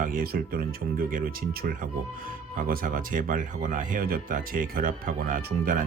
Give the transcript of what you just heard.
예술 또는 종교계로 진출하고 과거사가 재발하거나 헤어졌다 재결합하거나 중단한.